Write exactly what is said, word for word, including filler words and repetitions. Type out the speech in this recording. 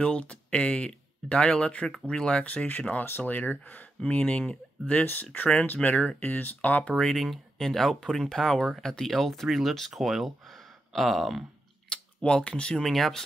Built a dielectric relaxation oscillator, meaning this transmitter is operating and outputting power at the L three Litz coil um, while consuming absolutely